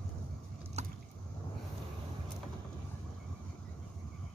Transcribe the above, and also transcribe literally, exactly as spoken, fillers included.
(no speech)